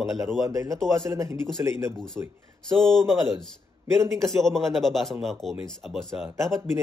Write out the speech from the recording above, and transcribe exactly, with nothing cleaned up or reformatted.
Mga laruan dahil natuwa sila na hindi ko sila inabuso eh. So mga lods, meron din kasi ako mga nababasang mga comments about sa dapat.